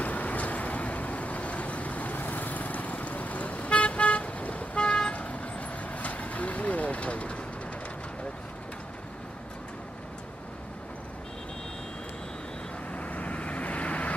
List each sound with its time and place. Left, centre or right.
0.0 s vehicle: left
12.9 s vehicle: left